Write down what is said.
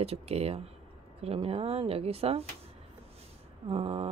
해줄게요. 그러면 여기서